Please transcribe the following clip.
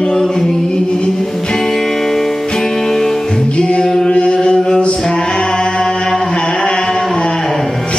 Love me and get rid of those highs.